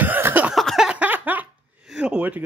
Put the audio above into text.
What you